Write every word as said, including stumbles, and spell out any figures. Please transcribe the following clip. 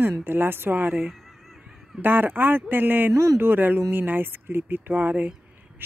La soare, dar altele nu îndură lumina sclipitoare.